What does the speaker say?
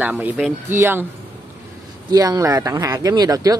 Làm event tri ân. Tri ân là tặng hạt giống như đợt trước.